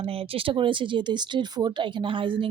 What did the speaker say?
চেষ্টা করেছি, যেহেতু স্ট্রিট ফুড এখানে হাইজিনিক।